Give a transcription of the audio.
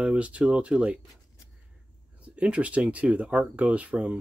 It was too little too late. It's interesting, too. The art goes from